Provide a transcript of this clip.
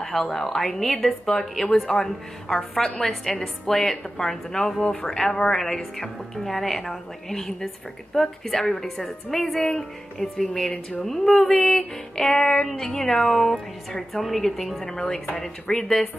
Hello. I need this book. It was on our frontlist and display at the Barnes & Noble forever, and I just kept looking at it and I was like, I need this freaking book because everybody says it's amazing. It's being made into a movie, and you know, I just heard so many good things and I'm really excited to read this.